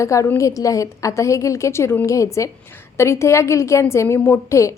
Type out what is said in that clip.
काढून घेतले आहेत. आता हे गिलके चिरून घ्यायचे. तर इथे या गिलक्यांचे मी मोठे.